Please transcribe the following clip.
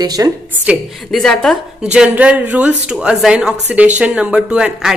State. These are the general rules to assign oxidation number to an